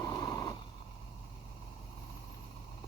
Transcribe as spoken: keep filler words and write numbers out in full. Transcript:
(no speech)